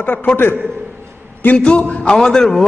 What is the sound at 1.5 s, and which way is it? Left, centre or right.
A man's voice, left.